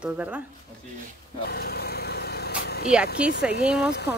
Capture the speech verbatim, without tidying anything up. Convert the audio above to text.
¿Verdad? Así es. Y aquí seguimos con